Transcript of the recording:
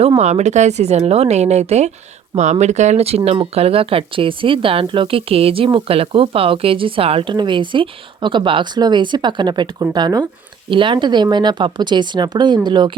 మామిడికాయ సీజన్లో నేనైతే మామిడికాయలను చిన్న ముక్కలుగా కట్ చేసి దాంట్లోకి కేజీ ముక్కలకు పావు కేజీ సాల్ట్ను వేసి ఒక బాక్స్లో వేసి పక్కన పెట్టుకుంటాను. ఇలాంటిది ఏమైనా పప్పు చేసినప్పుడు ఇందులోకి.